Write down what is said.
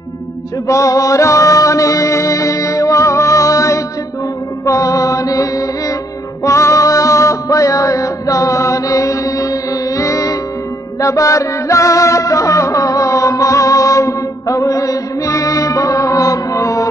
چ بارانی وای چ توفانی وای خۆیانی لەبەر لاتاما هەوژمی.